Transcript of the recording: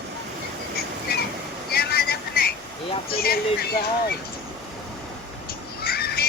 ये आपके लिए लेट का है।